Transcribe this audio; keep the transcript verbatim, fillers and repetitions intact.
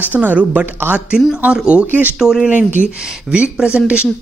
చేస్తున్నారు. బట్ ఆ thin or okay story line కి వీక్ ప్రెజెంటేషన్.